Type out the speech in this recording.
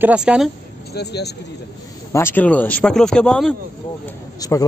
Краска ni? Краска kiriydi. Mana shu крыло. Шпаклёвка bormi?